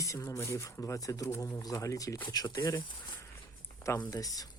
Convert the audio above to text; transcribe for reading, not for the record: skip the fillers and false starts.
8 номерів, в 22-му взагалі тільки 4. Там десь.